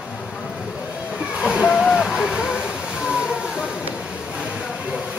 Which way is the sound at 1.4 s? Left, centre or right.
Right.